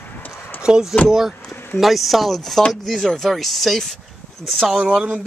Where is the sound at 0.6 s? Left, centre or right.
Centre.